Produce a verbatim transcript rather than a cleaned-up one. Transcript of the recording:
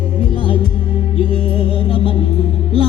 วิไลเยอรมนีล